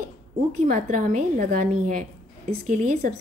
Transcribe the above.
ऊ की मात्रा हमें लगानी है। इसके लिए सबसे